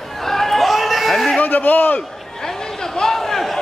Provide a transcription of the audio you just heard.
Handing on the ball.